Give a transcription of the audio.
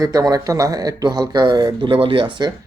তেমন একটা না, একটু হালকা ধুলাবালি আছে।